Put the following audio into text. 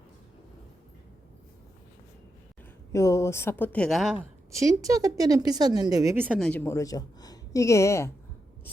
요 사포테가 진짜 그때는 비쌌는데 왜 비쌌는지 모르죠. 이게.